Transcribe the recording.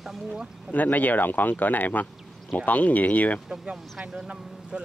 Ta mua. Nó dao động khoảng cỡ này em ha? Một tấn gì nhiêu em? Trong vòng 2 năm trở.